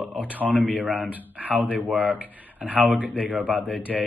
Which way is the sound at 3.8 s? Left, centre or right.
Right.